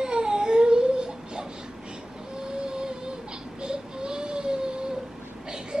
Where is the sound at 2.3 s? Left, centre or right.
Right.